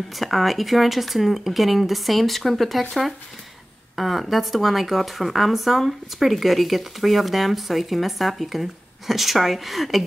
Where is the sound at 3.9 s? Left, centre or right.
Centre.